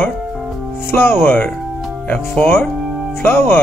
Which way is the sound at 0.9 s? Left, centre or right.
Left.